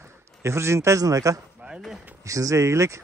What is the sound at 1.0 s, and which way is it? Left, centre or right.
Speech, right.